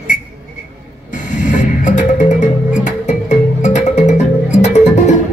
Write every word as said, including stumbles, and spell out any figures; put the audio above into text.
(no speech)